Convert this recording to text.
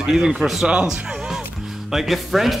Eating croissants. Like if French